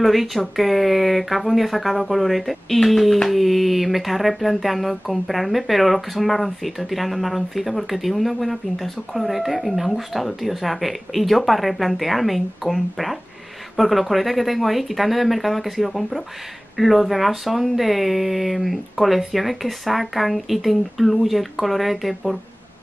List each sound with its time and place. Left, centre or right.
0.0 s speech: centre